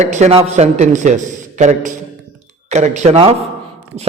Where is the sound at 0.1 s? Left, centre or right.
Right.